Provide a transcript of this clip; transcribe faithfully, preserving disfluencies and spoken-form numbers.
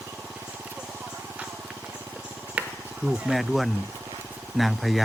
ลูกแม่ด้วน นางพญา